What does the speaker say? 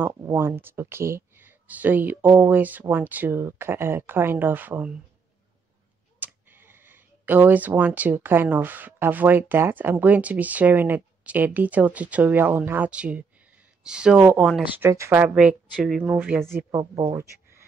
Want. Okay, so you always want to kind of avoid that. I'm going to be sharing a detailed tutorial on how to sew on a stretch fabric to remove your zipper bulge.